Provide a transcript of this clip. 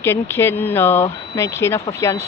Genkende, og man kender fra fjernsyn.